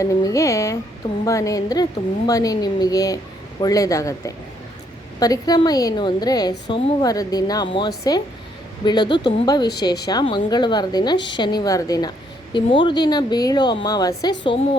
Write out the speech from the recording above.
ನಿಮಗೆ ತುಂಬಾ ಅಂದರೆ ತುಂಬಾ ನಿಮಗೆ ಒಳ್ಳೆಯದಾಗತ್ತೆ. ಪರಿಕ್ರಮ ಏನು ಅಂದರೆ, ಸೋಮವಾರ ದಿನ ಅಮಾವಾಸ್ಯೆ ಬೀಳೋದು ತುಂಬ ವಿಶೇಷ. ಮಂಗಳವಾರ ದಿನ, ಶನಿವಾರ ದಿನ, ಈ 3 ದಿನ ಬೀಳೋ ಅಮಾವಾಸ್ಯೆ ಸೋಮವಾರ.